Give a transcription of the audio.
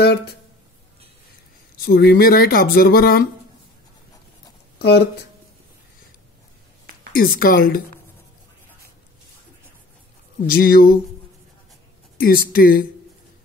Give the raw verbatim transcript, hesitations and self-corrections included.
Earth. So we may write observer on Earth is called geostationary.